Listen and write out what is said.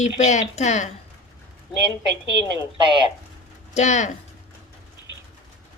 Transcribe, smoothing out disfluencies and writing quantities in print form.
48 ค่ะ เน้นไปที่ 18 จ้า